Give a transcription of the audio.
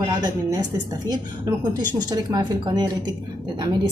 عدد من الناس تستفيد. لو ما كنتيش مشترك معايا في القناة يا ريتك تعملي.